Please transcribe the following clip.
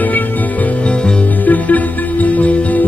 (no speech)